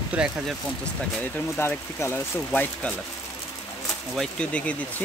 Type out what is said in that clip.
1050 টাকা। এটার মধ্যে আরেকটি কালার আছে, হোয়াইট কালার, হোয়াইটটিও দেখিয়ে দিচ্ছি।